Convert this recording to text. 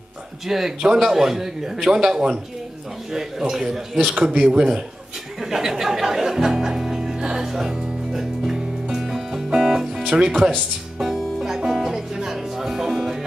Jig. Do you want that one? Do you want that one? Okay, this could be a winner. It's a request. By popular demand.